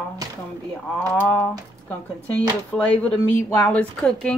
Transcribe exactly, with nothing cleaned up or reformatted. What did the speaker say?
It's gonna be all, it's gonna continue to flavor the meat while it's cooking.